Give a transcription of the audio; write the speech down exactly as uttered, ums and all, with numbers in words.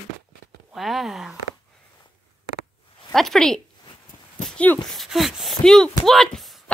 Wow. That's pretty... You, you, what?